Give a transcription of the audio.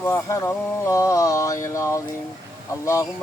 সুবহানাল্লাহিল আযীম। আল্লাহুম্মা।